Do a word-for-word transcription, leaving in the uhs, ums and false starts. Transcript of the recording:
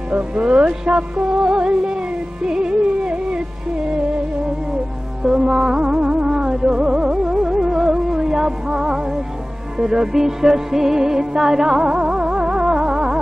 ওগো সকলে পেয়েছে তোমার আভাস, রবি শশী তারা।